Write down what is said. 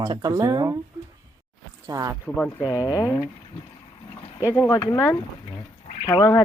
잠깐만. 자, 두 번째. 깨진 거지만 당황하지.